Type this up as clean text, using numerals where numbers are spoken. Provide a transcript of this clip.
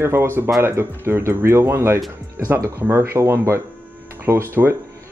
If I was to buy like the real one, like it's not the commercial one, but close to it.